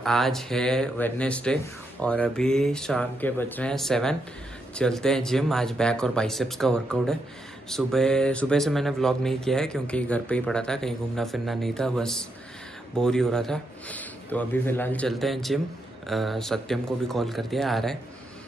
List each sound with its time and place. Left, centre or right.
0.0 s speech: centre